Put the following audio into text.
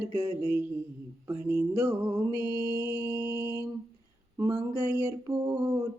பணிந்தோமே. மங்கையர்.